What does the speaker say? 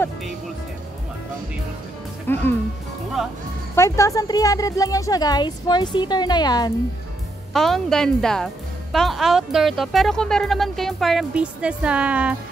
Table set. Oo nga, round table set. Mura. 5,300 lang yan siya, guys. 4-seater na yan. Ang ganda. Pang outdoor to. Pero kung meron naman kayong parang business na